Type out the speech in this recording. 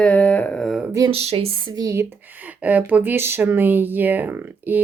В інший світ, повішений і.